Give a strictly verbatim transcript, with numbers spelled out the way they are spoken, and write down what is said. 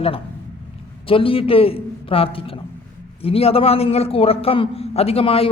ചൊല്ലണം. ചൊല്ലിയിട്ട് പ്രാർത്ഥിക്കണം. ഇനി അഥവാ നിങ്ങൾക്ക് ഉറക്കം അധികമായി.